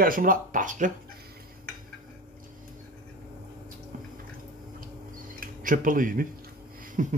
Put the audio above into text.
Get some of that pasta. Cipollini.